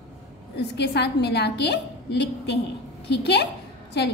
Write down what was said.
उसके साथ मिला के लिखते हैं, ठीक है। चलिए।